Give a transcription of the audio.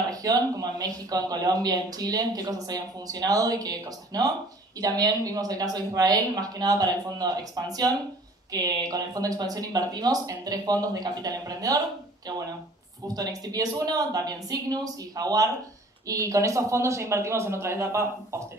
Región, como en México, en Colombia, en Chile, qué cosas habían funcionado y qué cosas no. Y también vimos el caso de Israel, más que nada para el fondo Expansión, que con el fondo Expansión invertimos en tres fondos de capital emprendedor, que bueno, justo en XTP es uno, también Signus y Jaguar, y con esos fondos ya invertimos en otra etapa posterior.